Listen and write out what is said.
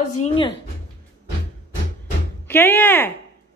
Sozinha. Quem é?